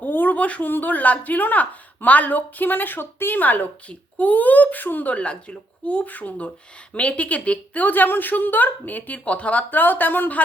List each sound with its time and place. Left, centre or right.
0.0 s a sound: left
0.7 s a woman's voice: left
5.1 s a woman's voice: left